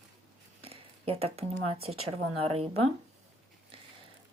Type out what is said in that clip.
Я так розумію, це червона риба.